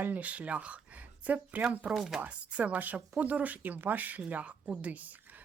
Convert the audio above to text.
Шлях. Це прям про вас. Це ваша подорож і ваш шлях кудись.